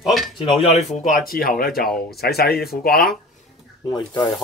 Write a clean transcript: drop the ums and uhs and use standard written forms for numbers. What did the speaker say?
好，切好咗啲苦瓜之後咧，就洗洗啲苦瓜啦。咁我亦都係。